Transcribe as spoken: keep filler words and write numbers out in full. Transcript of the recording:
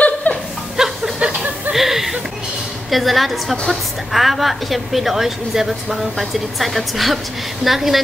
Der Salat ist verputzt, aber ich empfehle euch, ihn selber zu machen, falls ihr die Zeit dazu habt. Im Nachhinein.